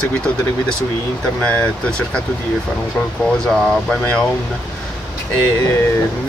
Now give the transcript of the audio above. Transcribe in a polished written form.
Seguito delle guide su internet, ho cercato di fare un qualcosa by my own e